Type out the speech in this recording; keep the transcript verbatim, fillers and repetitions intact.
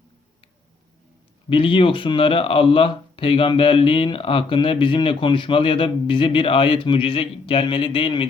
Bilgi yoksunları Allah peygamberliğin hakkında bizimle konuşmalı ya da bize bir ayet mucize gelmeli değil mi?